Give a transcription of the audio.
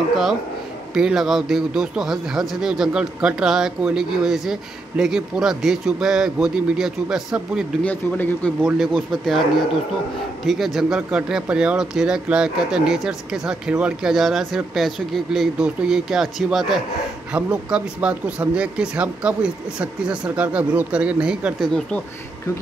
का पेड़ लगाओ। देखो दोस्तों, हंसदेव जंगल कट रहा है कोयले की वजह से, लेकिन पूरा देश चुप है, गोदी मीडिया चुप है, सब पूरी दुनिया चुप है, लेकिन कोई बोलने को उस पर तैयार नहीं है दोस्तों। ठीक है, जंगल कट रहे हैं, पर्यावरण तेरा कहते हैं नेचर के साथ खिलवाड़ किया जा रहा है सिर्फ पैसों के लिए। दोस्तों ये क्या अच्छी बात है? हम लोग कब इस बात को समझें, किस हम कब इस शक्ति से सरकार का विरोध करेंगे? नहीं करते दोस्तों, क्योंकि।